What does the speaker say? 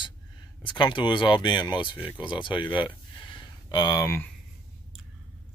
As comfortable as I'll be in most vehicles, I'll tell you that.